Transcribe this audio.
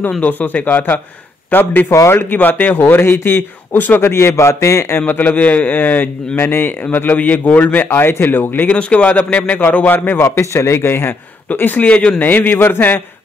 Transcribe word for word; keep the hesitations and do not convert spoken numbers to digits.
उन दोस्तों से कहा था, तब डिफ़ॉल्ट की बातें हो रही थी, उस वक्त ये बातें मतलब मैंने मतलब ये गोल्ड में आए थे लोग, लेकिन उसके बाद अपने अपने कारोबार में वापस चले गए हैं। तो इसलिए जो नए व्यूवर्स हैं।